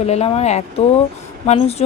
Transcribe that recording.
চলে এলাম। আর এত মানুষজন।